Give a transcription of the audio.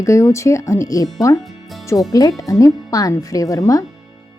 ગયો છે અને એ પણ ચોકલેટ અને પાન ફ્લેવરમાં.